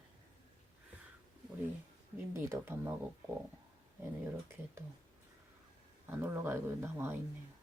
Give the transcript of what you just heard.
우리 윈디도 밥 먹었고 얘는 이렇게 또 안 올라가고 나와 있네요.